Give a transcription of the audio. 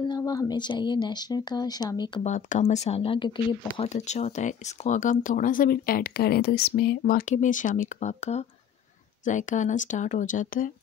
अलावा हमें चाहिए नेशनल का शामी कबाब का मसाला, क्योंकि ये बहुत अच्छा होता है। इसको अगर हम थोड़ा सा भी ऐड करें तो इसमें वाकई में शामी कबाब का जायका आना स्टार्ट हो जाता है।